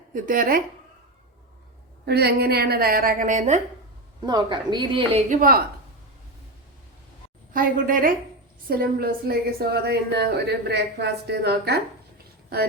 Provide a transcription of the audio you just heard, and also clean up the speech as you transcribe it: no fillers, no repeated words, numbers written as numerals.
കൂട്ടുകാരെ, ഇതെങ്ങനെയാണ് തയ്യാറാക്കണേന്ന് നോക്കാം. വീഡിയോയിലേക്ക് പോവാം. ഹായ് കൂട്ടുകാരെ, സെലം ബ്ലൂസിലേക്ക് സ്വാഗതം. ഇന്ന് ഒരു ബ്രേക്ക്ഫാസ്റ്റ് നോക്കാം.